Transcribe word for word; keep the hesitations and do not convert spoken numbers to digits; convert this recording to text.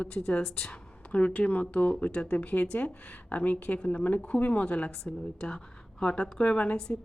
হচ্ছে জাস্ট রুটির মতো ওইটাতে ভেজে আমি খেয়ে ফেললাম। মানে খুবই মজা লাগছিল ওইটা, হঠাৎ করে বানাইছি।